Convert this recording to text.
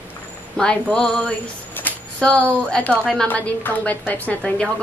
My voice. So, eto, kay mama din tong wet wipes na to. Hindi ako